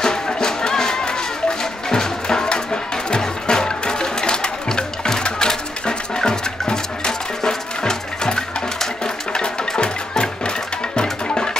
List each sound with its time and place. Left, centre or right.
0.0 s music: left
11.0 s music: left